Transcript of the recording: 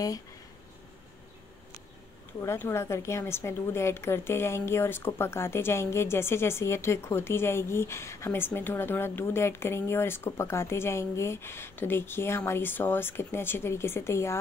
थोड़ा थोड़ा करके हम इसमें दूध ऐड करते जाएंगे और इसको पकाते जाएंगे। जैसे जैसे ये थिक होती जाएगी हम इसमें थोड़ा थोड़ा दूध ऐड करेंगे और इसको पकाते जाएंगे। तो देखिए हमारी सॉस कितने अच्छे तरीके से तैयार।